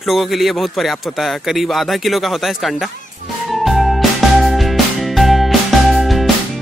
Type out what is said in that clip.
लोगों के लिए बहुत पर्याप्त होता है, करीब आधा किलो का होता है इसका अंडा।